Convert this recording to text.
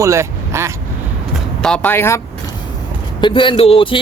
เลยอ่ะ ต่อไปครับ เพื่อนๆดูที่